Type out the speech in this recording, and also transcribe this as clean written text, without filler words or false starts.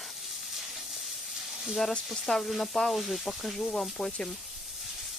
Зараз поставлю на паузу і покажу вам потім.